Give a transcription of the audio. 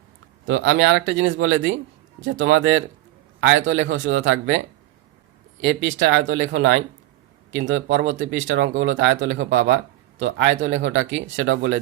তো আমি আরেকটা জিনিস বলে দিই যে তোমাদের আয়তলেখ শুধু থাকবে, এ পৃষ্ঠায় আয়তলেখ নাই, কিন্তু পরবর্তী পৃষ্ঠার অঙ্কগুলোতে আয়তলেখ পাবা। তো আয়তলেখটা কি সেটা বলে।